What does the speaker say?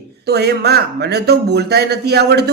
તો હે માં, મને તો બોલતાય નથી આવડતું.